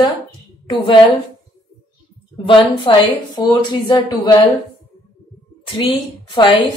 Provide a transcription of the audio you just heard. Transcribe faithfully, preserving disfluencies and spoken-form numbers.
Twelve, one five, four three za twelve, three five.